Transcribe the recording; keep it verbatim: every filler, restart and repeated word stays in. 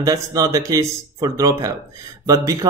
That's not the case for dropout. But because